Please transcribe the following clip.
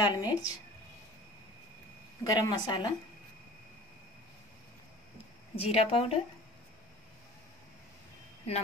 लाल मिर्च, गरम मसाला, जीरा पाउडर,